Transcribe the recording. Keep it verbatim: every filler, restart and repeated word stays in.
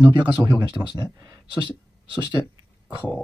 伸びやかさを表現してますね。そして、そして、こう。